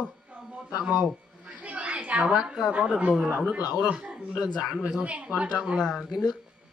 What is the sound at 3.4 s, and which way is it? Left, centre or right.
Speech, right.